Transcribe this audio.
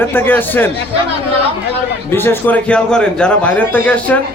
থেকে এসছেন বিশেষ করে খেয়াল করেন, যারা বাইরের থেকে এসছেন।